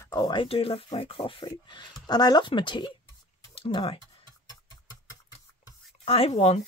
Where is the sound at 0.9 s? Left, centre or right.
Left.